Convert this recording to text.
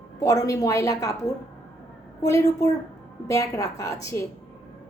পরনে ময়লা কাপড়, কোলের ওপর ব্যাগ রাখা আছে।